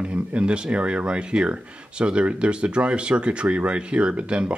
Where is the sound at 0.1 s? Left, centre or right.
Right.